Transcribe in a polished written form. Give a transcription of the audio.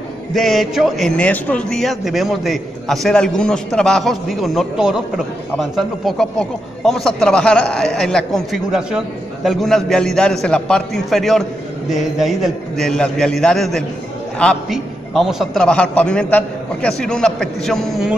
De hecho, en estos días debemos de hacer algunos trabajos, digo no todos, pero avanzando poco a poco, vamos a trabajar en la configuración de algunas vialidades en la parte inferior de las vialidades del API. Vamos a trabajar pavimentar, porque ha sido una petición muy